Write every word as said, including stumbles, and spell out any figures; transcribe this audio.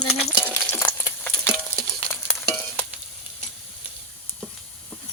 নেব।